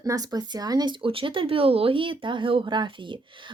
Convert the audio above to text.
На спеціальність учитель біології та географії.